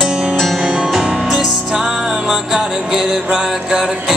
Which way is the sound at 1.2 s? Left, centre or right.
Centre.